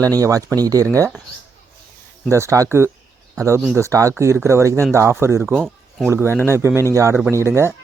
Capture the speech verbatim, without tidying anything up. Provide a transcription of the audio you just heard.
நீங்கள் வாட்ச் பண்ணிக்கிட்டே இருங்க. இந்த ஸ்டாக்கு, அதாவது இந்த ஸ்டாக்கு இருக்கிற வரைக்கும் தான் இந்த ஆஃபர் இருக்கும். உங்களுக்கு வேணும்னா எப்பயுமே நீங்கள் ஆர்டர் பண்ணிக்கிடுங்க.